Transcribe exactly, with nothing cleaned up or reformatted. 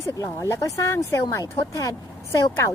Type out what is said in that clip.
สึกหลอน แล้วก็สร้างเซลล์ใหม่ทดแทนเซลล์เก่า